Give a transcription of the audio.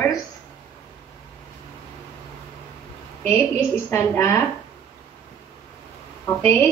Okay, please stand up. Okay.